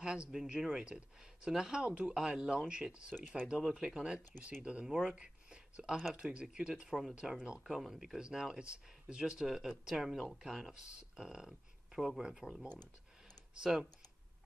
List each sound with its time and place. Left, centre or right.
0.0 s speech: centre
1.9 s speech: right
2.1 s speech: centre
4.8 s speech: centre
5.1 s a sound: centre
6.3 s speech: centre
6.9 s speech: centre
13.6 s speech: centre